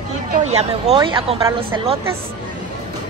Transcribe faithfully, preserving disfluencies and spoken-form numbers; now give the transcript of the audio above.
Ya me voy a comprar los elotes.